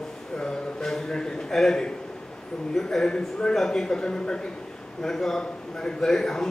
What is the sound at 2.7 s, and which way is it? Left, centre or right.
Speech, centre.